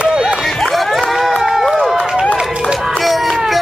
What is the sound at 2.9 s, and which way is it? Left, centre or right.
Run, centre.